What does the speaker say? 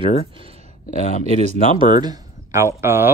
It is numbered out of.